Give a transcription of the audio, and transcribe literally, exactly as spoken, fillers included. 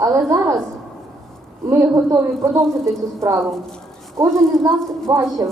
Але зараз ми готові продовжити цю справу. Кожен із нас бачив.